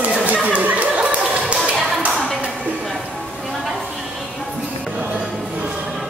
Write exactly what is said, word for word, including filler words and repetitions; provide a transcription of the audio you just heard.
Nanti akan disampaikan ke ketua. Terima kasih.